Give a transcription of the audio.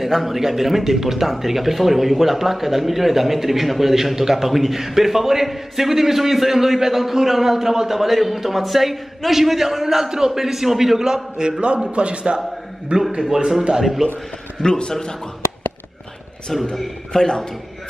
Anno, raga, è veramente importante, raga, per favore voglio quella placca dal milione da mettere vicino a quella dei 100k, quindi per favore seguitemi su Instagram, lo ripeto ancora un'altra volta, valerio.mazzei. Noi ci vediamo in un altro bellissimo video vlog. Qua ci sta Blu che vuole salutare. Blu, saluta qua. Vai, saluta, fai l'outro.